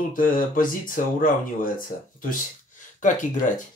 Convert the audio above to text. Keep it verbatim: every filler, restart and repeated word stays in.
Тут э, позиция уравнивается. То есть, как играть?